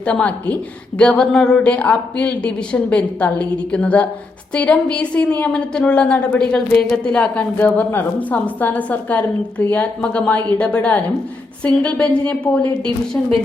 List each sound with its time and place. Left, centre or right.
0.0 s a woman's voice: centre